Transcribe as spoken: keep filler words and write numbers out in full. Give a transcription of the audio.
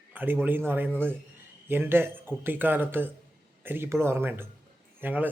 അടിപൊളി എന്ന് പറയുന്നത് എന്റെ കുട്ടിക്കാലത്ത് എനിക്കിപ്പോഴും ഓർമ്മയുണ്ട്. ഞങ്ങൾ.